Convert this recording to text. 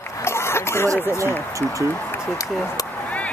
So what is it now? 2-2. 2-2.